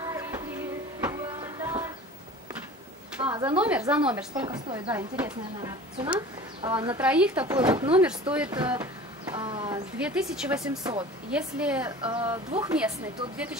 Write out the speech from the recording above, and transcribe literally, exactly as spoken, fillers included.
А, за номер, за номер сколько стоит? Да, интересная, наверное, цена. А, на троих такой вот номер стоит а, две тысячи восемьсот. Если а, двухместный, то две тысячи.